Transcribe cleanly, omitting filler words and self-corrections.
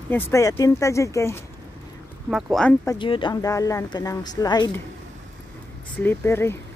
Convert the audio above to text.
Yes, tay atinta jud kay makuan pa jud ang dalan kanang slide. Slippery.